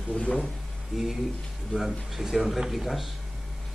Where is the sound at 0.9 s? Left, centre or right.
Centre.